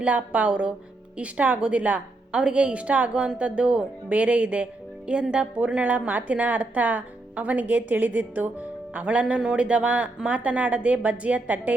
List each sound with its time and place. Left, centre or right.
0.0 s a woman's voice: right